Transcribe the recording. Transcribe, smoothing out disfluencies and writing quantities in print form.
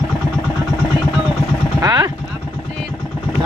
Ha?